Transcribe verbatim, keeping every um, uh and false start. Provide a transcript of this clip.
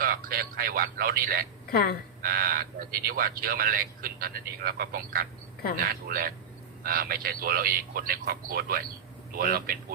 ก็แค่ไข้หวัดเรานี่แหละ ค่ะ อ่าแต่ทีนี้ว่าเชื้อมันแรงขึ้นเท่านั้นเองเราก็ป้องกัน ค่ะ นะดูแล อ่าไม่ใช่ตัวเราเองคนในครอบครัวด้วย ตัวเราเป็นผู้